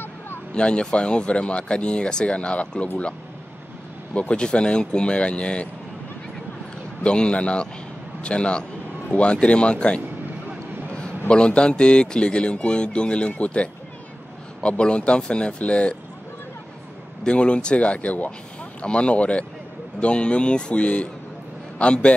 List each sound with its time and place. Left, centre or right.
0.6 s a man's voice: left
4.1 s a man's voice: left
7.0 s a man's voice: left
17.2 s a man's voice: left